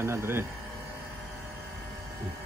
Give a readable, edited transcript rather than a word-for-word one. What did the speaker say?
Na dre.